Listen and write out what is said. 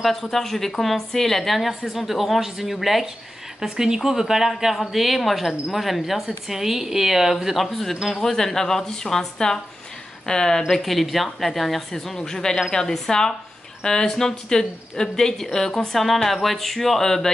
Pas trop tard, je vais commencer la dernière saison de Orange is the New Black parce que Nico veut pas la regarder. Moi j'aime bien cette série et en plus vous êtes nombreuses à m'avoir dit sur Insta qu'elle est bien la dernière saison, donc je vais aller regarder ça. Sinon petit update concernant la voiture,